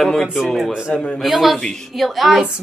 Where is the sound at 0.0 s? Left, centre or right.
Centre.